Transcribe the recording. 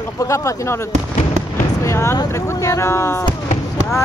Am păcat patinoarul. Anul trecut era.